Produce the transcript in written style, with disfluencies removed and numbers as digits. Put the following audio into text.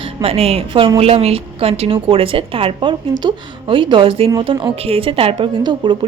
মানে formula milk continue করেছে। তারপর কিন্তু ওই 10 দিন মতন ও খেয়েছে, তারপর কিন্তু পুরোপুরি।